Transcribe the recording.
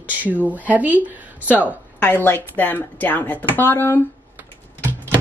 Too heavy. So I like them down at the bottom.